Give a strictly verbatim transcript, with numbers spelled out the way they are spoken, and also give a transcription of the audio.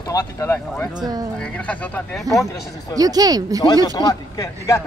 אוטומטית עליי, אתה רואה? אני אגיד לך, זה אוטומטי, אין פה, תראה שזה מסתובב. You came. אתה רואה, זה אוטומטי, כן, הגעת.